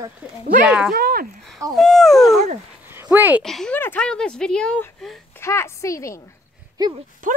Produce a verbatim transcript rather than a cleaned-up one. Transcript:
Yeah. Wait, it's not on. Oh. Wait. You're gonna title this video, Cat Saving. Here, put